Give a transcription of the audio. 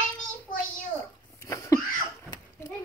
Me for you.